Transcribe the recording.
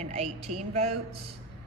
18 votes.